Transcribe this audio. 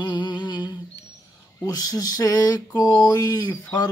उससे कोई फर्क।